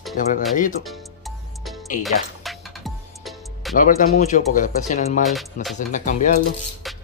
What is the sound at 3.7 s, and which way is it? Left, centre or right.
Speech, left.